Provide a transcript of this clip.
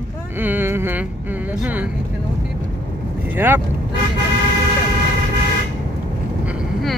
Yep.